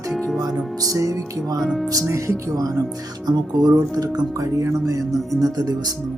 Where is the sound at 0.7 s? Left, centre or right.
Right.